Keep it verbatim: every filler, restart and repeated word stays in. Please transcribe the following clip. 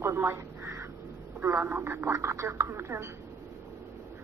قويماي، ئۇلارنىڭ دەپ ئارتۇق گەپ قىلمىدىم.